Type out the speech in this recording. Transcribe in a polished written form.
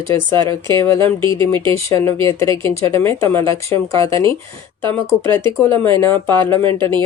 చేశారు. కేవలం డీలిమిటేషన్ను వ్యతిరేకించడమే తమ లక్ష్యం కాదని, తమకు ప్రతికూలమైన పార్లమెంటు.